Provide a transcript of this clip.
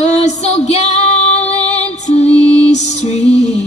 So gallantly streaming.